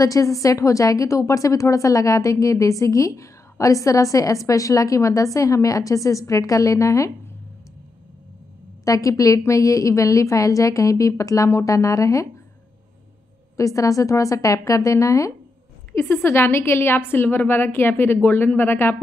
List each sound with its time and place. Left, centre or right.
0.0 s a woman's voice: left
8.8 s a woman's voice: left
13.6 s a woman's voice: left
15.9 s a woman's voice: left